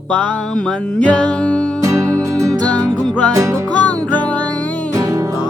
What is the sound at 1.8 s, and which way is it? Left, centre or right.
Music, right.